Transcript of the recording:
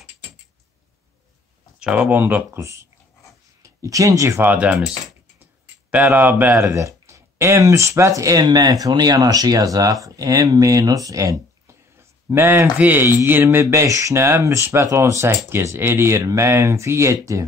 Cavab 19. İkinci ifadəmiz bərabərdir. M müsbət, M mənfi, onu yanaşı yazaq. M minus N. Mənfi 25 ilə müsbət 18 eləyir. Mənfi 7.